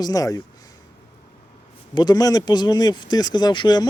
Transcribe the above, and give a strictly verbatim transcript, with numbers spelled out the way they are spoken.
Знаю. Бо до мене позвонив, ти сказав, що я.